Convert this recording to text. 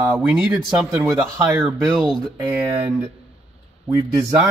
We needed something with a higher build, and we've designed